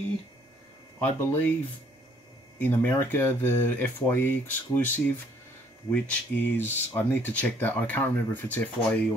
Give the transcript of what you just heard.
I believe, in America, the FYE exclusive, which is, I need to check that. I can't remember if it's FYE